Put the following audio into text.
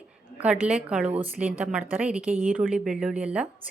ಕಡಲೆಕಾಳು ಉಸ್ಲಿ ಅಂತ ಮಾಡ್ತಾರೆ. ಇದಕ್ಕೆ ಈರುಳ್ಳಿ, ಬೆಳ್ಳುಳ್ಳಿ ಎಲ್ಲ.